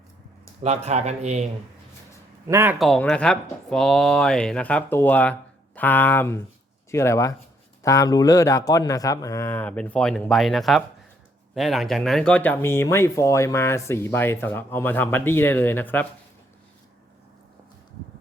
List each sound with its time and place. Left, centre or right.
0.6 s speech: right
2.5 s speech: centre
2.7 s speech: centre